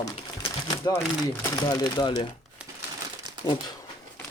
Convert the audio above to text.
Далі, далі, далі. От.